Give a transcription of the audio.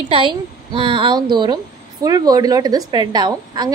Time ആവും തോറും full ബോഡിയിലോട്ട് ഇത് സ്പ്രെഡ് ആവും.